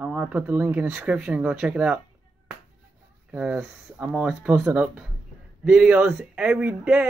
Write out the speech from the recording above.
I want to put the link in the description. Go check it out. Because I'm always posting up videos every day.